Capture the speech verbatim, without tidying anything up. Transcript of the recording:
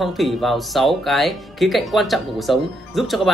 Phong thủy vào sáu cái khía cạnh quan trọng của cuộc sống, giúp cho các bạn.